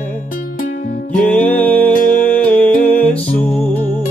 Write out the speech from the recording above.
Yesu.